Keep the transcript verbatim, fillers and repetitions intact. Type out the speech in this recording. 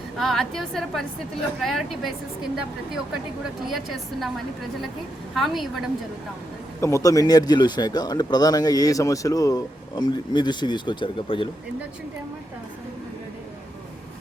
ఆ, అత్యవసర పరిస్థితుల్లో ప్రయారిటీ బేసిస్ కింద ప్రతి ఒక్కటి కూడా క్లియర్ చేస్తున్నామని ప్రజలకి హామీ ఇవ్వడం జరుగుతూ ఉంది. మొత్తం ఎన్ని అర్జీలు వచ్చినాయి? అంటే ప్రధానంగా ఏ ఏ సమస్యలు మీ దృష్టికి తీసుకొచ్చారు అక్క ప్రజలు? ఎన్ని వచ్చింటాయమ్మా?